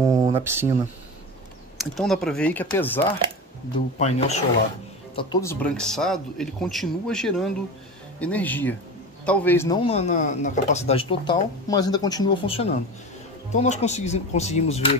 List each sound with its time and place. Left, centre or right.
0.0 s a sound: centre
1.8 s speech: centre
3.7 s speech: left
5.1 s a man's voice: centre
9.8 s speech: left